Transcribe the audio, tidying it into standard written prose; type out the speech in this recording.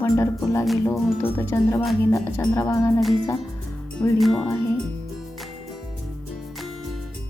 पंढरपूरला गेलो होतो, तर चंद्रभागा नदीचा व्हिडिओ आहे.